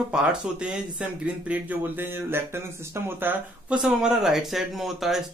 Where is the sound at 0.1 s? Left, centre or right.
Centre.